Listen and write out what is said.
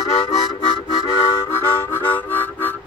(no speech)